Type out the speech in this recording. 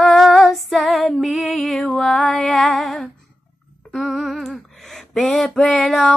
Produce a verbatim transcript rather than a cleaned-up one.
Sɛ miyi wo ayɛ. Mm. Bebree na.